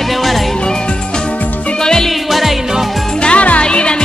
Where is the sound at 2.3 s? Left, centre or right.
Centre.